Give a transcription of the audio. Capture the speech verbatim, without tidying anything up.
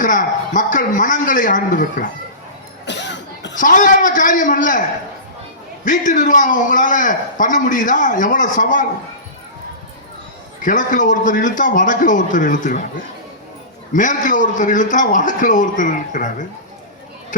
மக்கள் மனங்களை ஆண்டிருக்கிறார். சாதாரண காரியம் அல்ல. வீட்டு நிர்வாகம் உங்களால பண்ண முடியுதா? எவ்வளவு சவால். கிழக்குல ஒருத்தர் இழுத்தா வடக்குல ஒருத்தர் இழுத்துக்கிறாரு, மேற்குல ஒருத்தர் இழுத்தா வடக்குல ஒருத்தர் இழுக்கிறாரு.